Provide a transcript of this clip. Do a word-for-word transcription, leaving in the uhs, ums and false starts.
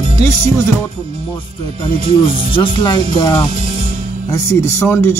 This uses the output MOSFET, and it used just like the, I see the Sound.